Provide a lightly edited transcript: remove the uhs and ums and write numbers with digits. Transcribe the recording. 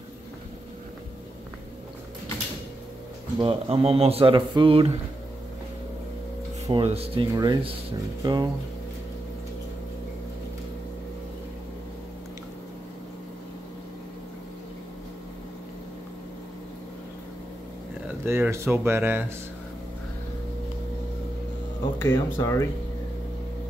But I'm almost out of food for the stingrays. There we go. Yeah, they are so badass. Okay, I'm sorry.